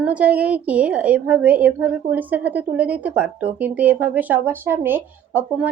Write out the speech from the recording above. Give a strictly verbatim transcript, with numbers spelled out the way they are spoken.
জায়গায় গিয়ে এভাবে এভাবে পুলিশের হাতে তুলে দিতে পারতো, কিন্তু এভাবে সবার সামনে অপমান।